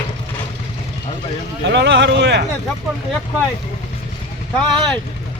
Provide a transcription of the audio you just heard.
Hello hello, હારું હે. 56, 61, 60.